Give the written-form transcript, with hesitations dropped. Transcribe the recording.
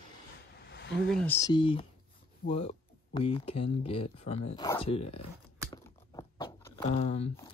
We're gonna see what we can get from it today.